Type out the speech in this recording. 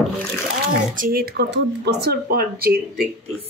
Z, কত বছর পর জেড দেখতেছি।